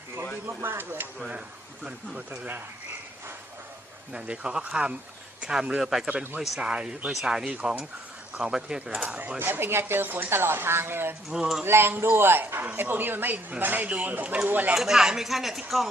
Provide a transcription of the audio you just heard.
ของดีมากๆเลย มันโพธาราม นั่นเดี๋ยวเขาก็ข้ามเรือไปก็เป็นห้วยทรายห้วยทรายนี่ของประเทศลาวห้วย แล้วเป็นไงเจอฝนตลอดทางเลย แรงด้วยไอ้พวกนี้มันไม่ได้ดูไม่รู้ว่าแรง จะ ไม่แรง ถ่ายไหมคะเนี่ยที่กล้อง